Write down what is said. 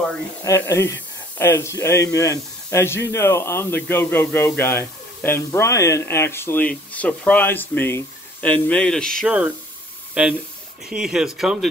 Amen. As you know, I'm the go, go, go guy. And Brian actually surprised me and made a shirt, and he has come to